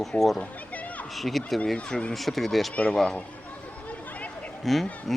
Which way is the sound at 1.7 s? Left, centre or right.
Centre.